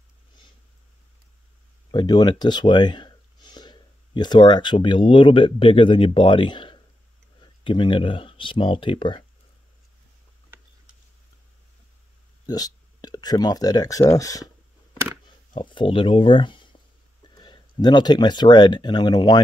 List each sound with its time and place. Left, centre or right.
1.9 s speech: centre
12.4 s speech: centre
15.5 s speech: left